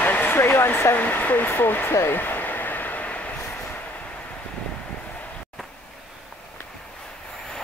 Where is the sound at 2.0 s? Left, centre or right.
Left.